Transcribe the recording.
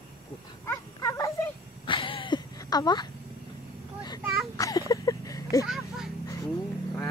Apa sih? Apa? Kutang. Apa?